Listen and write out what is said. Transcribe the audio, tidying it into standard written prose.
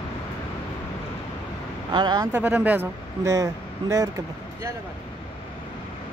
አንተ በደንብ ያዘው እንዳይወድቅብህ።